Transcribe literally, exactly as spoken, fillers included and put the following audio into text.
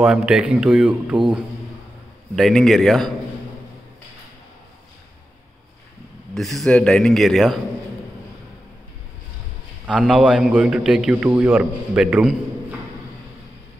I am taking to you to dining area. This is a dining area. And now I am going to take you to your bedroom.